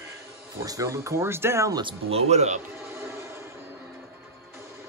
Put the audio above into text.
Force field of the core is down. Let's blow it up.